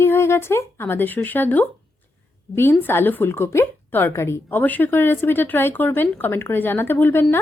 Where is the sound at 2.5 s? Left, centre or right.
Left.